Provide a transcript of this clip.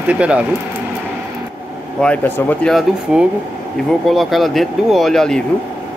Temperar, viu? Olha aí, pessoal, vou tirar ela do fogo e vou colocar ela dentro do óleo ali, viu?